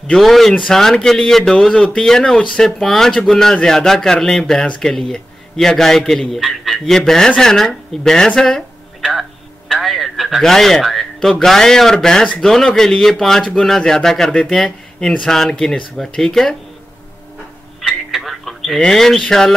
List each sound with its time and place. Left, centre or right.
0.2 s a man's voice: centre
4.9 s a man's voice: centre
6.9 s a man's voice: centre
9.7 s a sound: centre
10.4 s a man's voice: centre
17.7 s telephone: centre
18.9 s a man's voice: centre